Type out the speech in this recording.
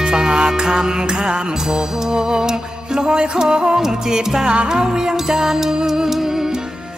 ฝากคำข้ามโขงลอยโค้งจีบสาวเวียงจันทน์